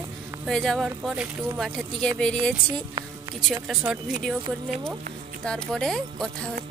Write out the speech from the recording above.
হয়ে যাওয়ার পর একটু মাঠের দিকে বেরিয়েছি, কিছু একটা শর্ট ভিডিও করে নেব, তারপরে কথা হচ্ছে।